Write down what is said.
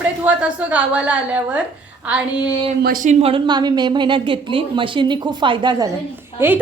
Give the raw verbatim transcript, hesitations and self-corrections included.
कपडे धुवत असतो गावाला आल्यावर आणि मशीन म्हणून मग आम्ही मे महिन्यात घेतली. मशीननी खूप फायदा झाला. ए.